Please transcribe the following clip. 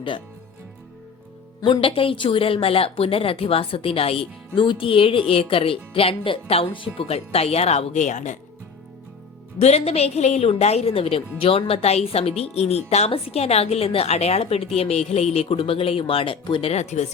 മുണ്ടക്കൈ ചൂരൽമല പുനരധിവാസത്തിനായി 107 ഏക്കറിൽ 2 ടൗൺഷിപ്പുകൾ തയ്യാറാവുകയാണ്. ദുരന്ത മേഖലയിൽ ഉണ്ടായിരുന്നവരും ജോൺ മത്തായി സമിതി ഇനി താമസിക്കാനാകില്ലെന്ന് അടയാളപ്പെടുത്തിയ മേഖലയിലെ കുടുംബങ്ങളെയുമാണ് പുനരധിവസിപ്പിക്കുന്നത്.